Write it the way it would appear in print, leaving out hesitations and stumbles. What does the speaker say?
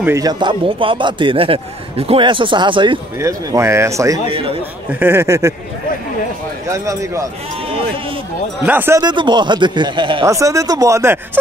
Mês já tá bom pra abater, né? Conhece essa raça aí? Conhece aí. E aí, meu amigo? Nasceu dentro do bode. Nasceu dentro do bode, né?